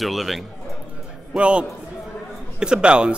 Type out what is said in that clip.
Your living? Well, it's a balance.